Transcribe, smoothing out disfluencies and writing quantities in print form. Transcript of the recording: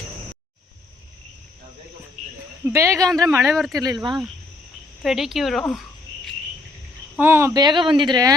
ಬೇಗ ಅಂದರೆ ಮಳೆ ಬರ್ತಿರ್ಲಿಲ್ವಾ? ಪೆಡಿಕ್ಯೂರು. ಹ್ಞೂ, ಬೇಗ ಬಂದಿದ್ರೆ.